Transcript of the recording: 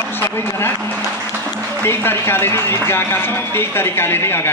सबैजना त्यही तरिकाले नै गीत गाएका छौँ, त्यही तरिकाले नै अगाडि।